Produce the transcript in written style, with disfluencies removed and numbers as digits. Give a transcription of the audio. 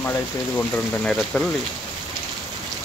மழை பெய்து கொண்டிருந்த நேரத்தில்.